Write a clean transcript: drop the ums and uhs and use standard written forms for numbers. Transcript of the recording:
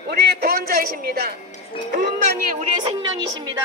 우리의 구원자이십니다. 그분만이 우리의 생명이십니다.